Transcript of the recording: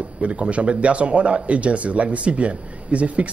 with the commission. But there are some other agencies like the CBN is a fixed.